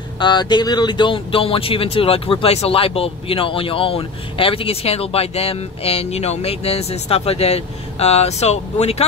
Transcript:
They literally don't want you even to like replace a light bulb, you know, on your own. Everything is handled by them, and you know, maintenance and stuff like that. So when it comes